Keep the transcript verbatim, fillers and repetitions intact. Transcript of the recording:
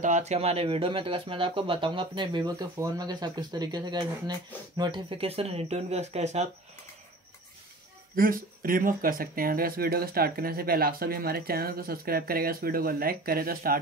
तो आज के हमारे वीडियो में तो गाइस मैं आपको बताऊंगा अपने वीवो के फ़ोन में कैसे आप किस तरीके से गाइस अपने नोटिफिकेशन रिंगटोन को कैसे आप रिमूव कर सकते हैं। तो इस वीडियो को स्टार्ट करने से पहले आप सभी हमारे चैनल को सब्सक्राइब करेगा, इस वीडियो को लाइक करें। तो स्टार्ट।